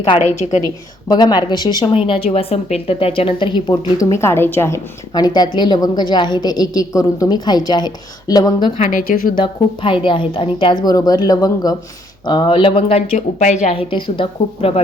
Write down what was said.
काढायचे कधी? बघा, मार्गशीर्ष महिना जेव्हा संपेल तर त्याच्यानंतर ही पोटली तुम्ही काढायची आहे आणि त्यातले लवंग जे आहे ते एक एक करून तुम्ही खायचे आहेत. लवंग खाण्याचे सुद्धा खूप फायदे आहेत आणि त्याचबरोबर लवंगांचे उपाय जे आहेत ते सुद्धा खूप प्रभावी.